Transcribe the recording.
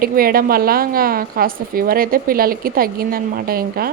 వేయడం వల్ల ఇంకా కాస్త ఫీవర్ అయితే పిల్లలకి తగ్గిందనమాట. ఇంకా.